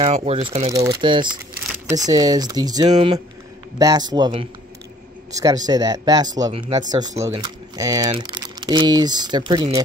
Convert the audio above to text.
Now we're just going to go with this. This is the Zoom Bass Love 'Em. Just got to say that. Bass Love 'Em. That's their slogan. And these, they're pretty nifty.